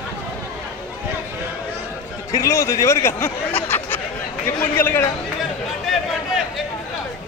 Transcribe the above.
फिरलं होतं ते बरं का. ते कोण गेलं गाड्या?